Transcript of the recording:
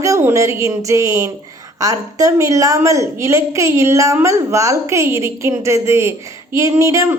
உணர்கின்றேன். அர்த்தம் இல்லாமல், இலக்கு இல்லாமல் வாழ்க்கை இருக்கின்றது. என்னிடம்.